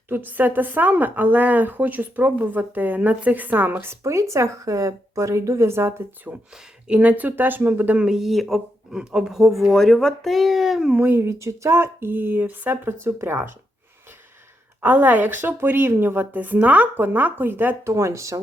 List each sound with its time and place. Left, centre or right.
0.1 s a woman's voice: right
4.0 s speech: right
6.3 s a woman's voice: right
7.9 s speech: centre
8.2 s speech: centre
8.9 s speech: centre
10.9 s a woman's voice: right
11.2 s speech: right
14.8 s a woman's voice: right
17.8 s speech: right